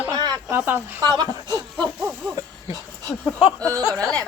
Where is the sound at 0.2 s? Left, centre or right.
Right.